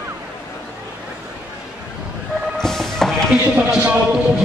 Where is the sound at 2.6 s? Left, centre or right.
Centre.